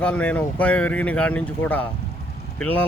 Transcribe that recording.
నేను ఉపయోగ కాడి నుంచి కూడా పిల్లలు.